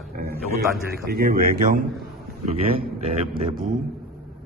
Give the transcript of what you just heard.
네. 요것도 안젤리카. 이게 외경, 이게 내부.